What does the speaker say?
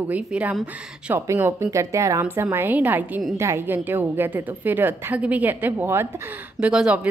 हो गई। फिर हम शॉपिंग वॉपिंग करते हैं आराम से, हम आए 2.5 घंटे हो गए थे, तो फिर थक भी गए थे बहुत, because.